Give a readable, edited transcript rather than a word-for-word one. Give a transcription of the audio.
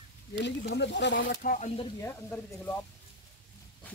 ये नहीं कि हमने दोहरा बांध रखा, अंदर भी है, अंदर भी देख लो आप।